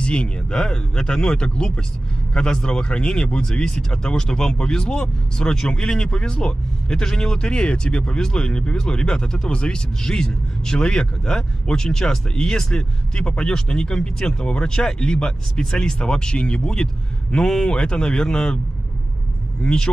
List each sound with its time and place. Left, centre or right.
0.0 s speech: left
19.6 s speech: centre